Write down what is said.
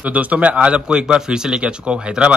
तो दोस्तों मैं आज आपको एक बार फिर से लेके आ चुका हूँ हैदराबाद।